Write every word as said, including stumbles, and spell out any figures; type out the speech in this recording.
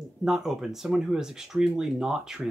Not open, someone who is extremely not